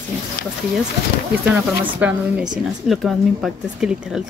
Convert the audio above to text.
Pastillas y estoy en la farmacia esperando mis medicinas. Lo que más me impacta es que literal.